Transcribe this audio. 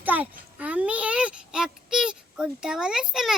নমস্কার, আমি একটি কবিতা বলে শোনা।